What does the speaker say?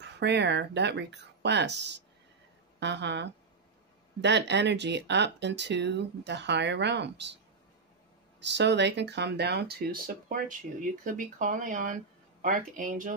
prayer, that request, that energy up into the higher realms so they can come down to support you. You could be calling on Archangel.